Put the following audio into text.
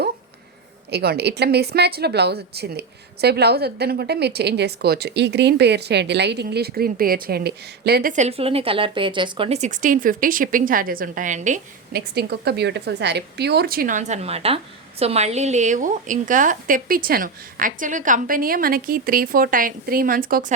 ఇగోండి, ఇట్లా మిస్ మ్యాచ్లో బ్లౌజ్ వచ్చింది. సో ఈ బ్లౌజ్ వద్దనుకుంటే మీరు చేంజ్ చేసుకోవచ్చు. ఈ గ్రీన్ పేర్ చేయండి, light English green పేర్ చేయండి, లేదంటే సెల్ఫ్లోనే కలర్ పేర్ చేసుకోండి. 1650 షిప్పింగ్ ఛార్జెస్ ఉంటాయండి. నెక్స్ట్ ఇంకొక బ్యూటిఫుల్ శారీ, ప్యూర్ చినాన్స్ అనమాట. సో మళ్ళీ లేవు, ఇంకా తెప్పించాను. యాక్చువల్గా కంపెనీయే మనకి 3-4 టైం 3 మంత్స్కి ఒకసారి.